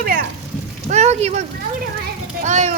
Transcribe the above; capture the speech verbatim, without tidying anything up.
होय, हो की बघ. अय.